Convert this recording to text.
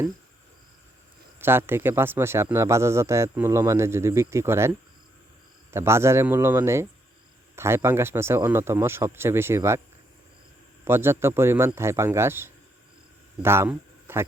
4 থেকে 5 মাসে আপনারা বাজার যাতায়াত মূল্যমানে যদি বিক্রি করেন, তা বাজারে মূল্যমানে থাই পাঙ্গাস মাছের অন্যতম সবচেয়ে বেশিরভাগ পর্যাপ্ত পরিমাণ থাই পাঙ্গাস দাম থাকে।